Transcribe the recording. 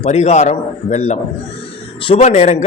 பரிகாரம் வெள்ளம். சுப நேரங்கள்.